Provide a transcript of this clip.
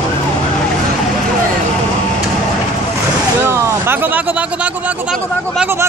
भागो भागो भागो भागो भागो भागो भागो भागो।